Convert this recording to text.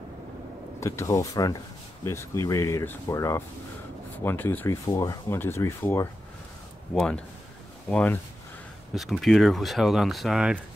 Took the whole front, basically radiator support off. 1, 2, 3, 4, 1, 2, 3, 4, 1, 1. This computer was held on the side.